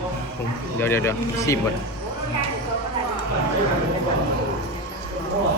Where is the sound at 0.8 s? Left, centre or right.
Centre.